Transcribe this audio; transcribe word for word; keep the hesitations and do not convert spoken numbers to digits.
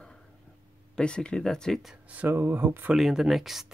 Basically that's it. So hopefully in the next